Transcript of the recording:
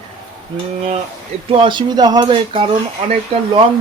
একটু অসুবিধা হবে, কারণ অনেকটা লং।